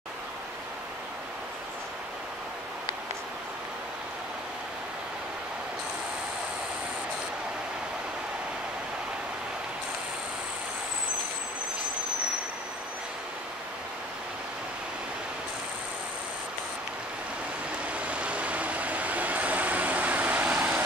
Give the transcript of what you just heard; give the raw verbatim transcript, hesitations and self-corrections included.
(no speech)